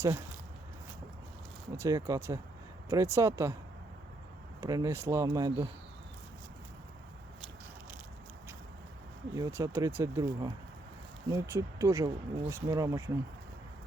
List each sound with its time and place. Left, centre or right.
0.0 s speech: centre
1.7 s speech: centre
4.6 s speech: centre
9.3 s speech: centre